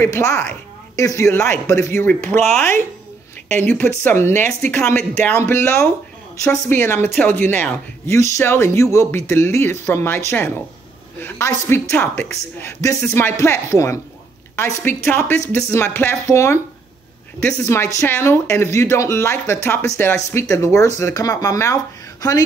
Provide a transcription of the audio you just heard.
Reply if you like, but if you reply and you put some nasty comment down below, trust me, and I'm going to tell you now, you shall and you will be deleted from my channel. I speak topics. This is my platform. I speak topics. This is my platform. This is my channel. And if you don't like the topics that I speak, the words that come out my mouth, honey,